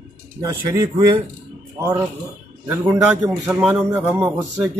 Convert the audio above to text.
यहाँ शरीक हुए और नलगुंडा के मुसलमानों में गम और गुस्से की।